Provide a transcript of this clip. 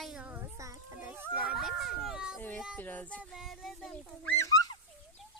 Arkadaşlar, değil mi? Evet, birazcık.